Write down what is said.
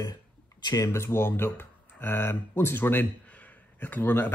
Chambers warmed up. Once it's running, it'll run at about